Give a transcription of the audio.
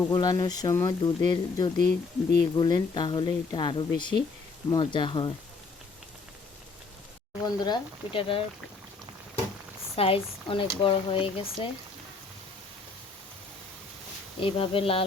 গোলানোর সময় দুধের যদি দিয়ে গোলেন তাহলে এটা আরও বেশি মজা হয়। বন্ধুরা, পিঠাটার সাইজ অনেক বড় হয়ে গেছে। এইভাবে লাল।